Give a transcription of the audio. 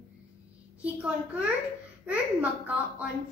He conquered Makkah on